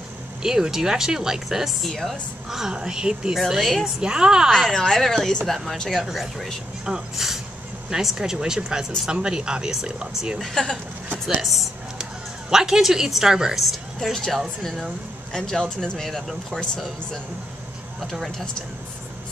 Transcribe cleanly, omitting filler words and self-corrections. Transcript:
Ew, do you actually like this? EOS? Oh, I hate these things. Yeah. I don't know. I haven't really used it that much. I got it for graduation. Oh, nice graduation present. Somebody obviously loves you. What's this? Why can't you eat Starburst? There's gelatin in them, and gelatin is made out of horse hooves and leftover intestines.